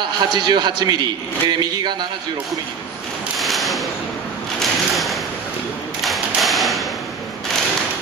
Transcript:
88ミリ、右が76ミリです。